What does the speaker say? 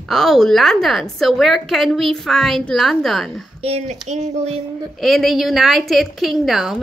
Oh, London. So where can we find London? In England. In the United Kingdom.